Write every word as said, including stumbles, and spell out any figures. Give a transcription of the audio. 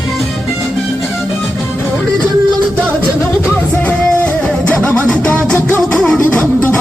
కోడి జన్మంతా జనం కోసమే, జనమంతా జగ్గం కూడి బంధు.